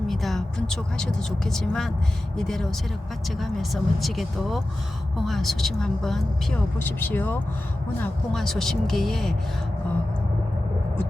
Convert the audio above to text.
분촉하셔도 좋겠지만 이대로 세력 받쳐가면서 멋지게 또 홍화 소심 한번 피워 보십시오. 워낙 홍화 소심계에.